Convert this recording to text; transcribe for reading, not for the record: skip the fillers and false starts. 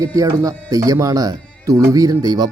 കെട്ടിയാടുന്ന തെയ്യമാണ് തുളുവീരൻ ദൈവം.